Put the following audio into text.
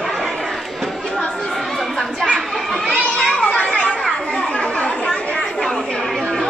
樱桃40怎么涨价？